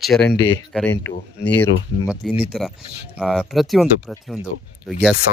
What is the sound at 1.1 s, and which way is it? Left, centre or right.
Speech, left.